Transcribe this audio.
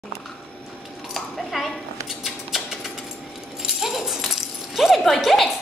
Okay. Get it! Get it, boy, get it!